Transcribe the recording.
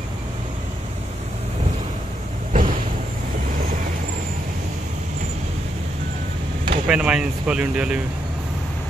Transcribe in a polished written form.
Open Mines Coal India.